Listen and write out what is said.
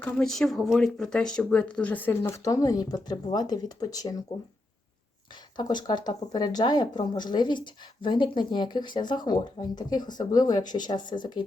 Мечів говорить про те, що будете дуже сильно втомлені і потребувати відпочинку. Також карта попереджає про можливість виникнення якихось захворювань, таких особливо, якщо зараз це такий.